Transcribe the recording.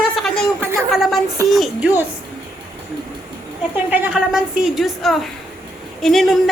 Sa kanya yung kanyang kalamansi juice. Ito yung kanyang kalamansi juice, oh. Ininom na.